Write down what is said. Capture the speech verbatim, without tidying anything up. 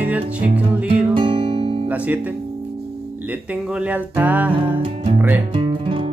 El Chicken Little. La siete. Le tengo lealtad. Re.